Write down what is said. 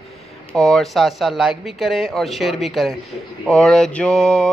और साथ साथ लाइक भी करें और शेयर भी करें। और जो।